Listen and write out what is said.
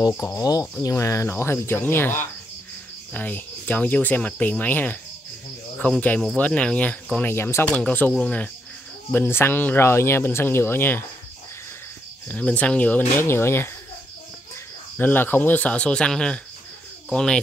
Cổ nhưng mà nổ hơi bị chuẩn nha. Đây, cho chú xem mặt tiền máy ha. Không chày một vết nào nha. Con này giảm sóc bằng cao su luôn nè. Bình xăng rời nha, bình xăng nhựa nha. Bình xăng nhựa, bình nhớt nhựa nha. Nên là không có sợ xô xăng ha. Con này.